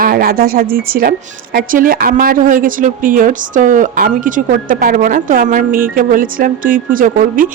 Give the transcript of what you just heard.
Radha সাজিয়েছিলাম। Actually আমার হয়ে গেছিলো পিরিয়ডস, তো আমি কিছু করতে পারবো না, তো আমার মেয়েকে বলেছিলাম তুই পুজো করবি।